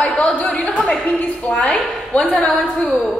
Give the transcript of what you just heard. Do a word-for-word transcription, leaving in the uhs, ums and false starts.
Like, oh, dude, you know how my pinky's flying? One time I went to